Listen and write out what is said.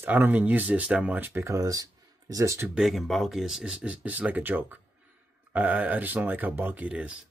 I don't even use this that much because it's just too big and bulky. It's like a joke. I just don't like how bulky it is.